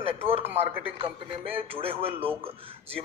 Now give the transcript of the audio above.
Network marketing company में जुड़े हुए लोग।